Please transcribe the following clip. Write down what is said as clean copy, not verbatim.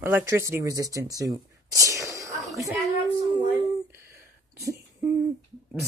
Electricity resistant suit. Can you gather up some wood?